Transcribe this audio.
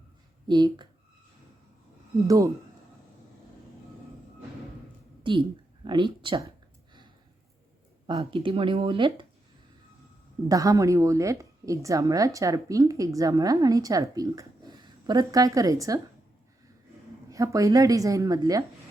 1, 2, 3 आणि 4. पहा किती मणी ओवलेत, 10 मणी ओवलेत. एक जांभळा, 4 पिंक, एक जांभळा आणि 4 पिंक. परत काय करायचं, ह्या पहिल्या डिझाईनमधल्या.